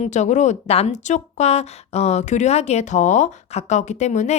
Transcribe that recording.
적으로 남쪽과 교류하기에 더 가까웠기 때문에.